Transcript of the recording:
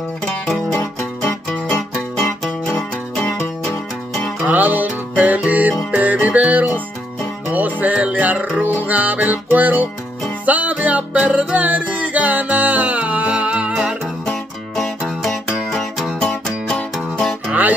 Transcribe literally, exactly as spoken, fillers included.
A don Felipe Viveros no se le arrugaba el cuero, sabía perder y ganar. Ay,